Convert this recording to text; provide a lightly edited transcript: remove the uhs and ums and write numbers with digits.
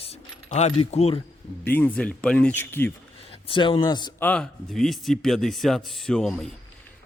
Абікор Бінзель пальничків. Це у нас А257.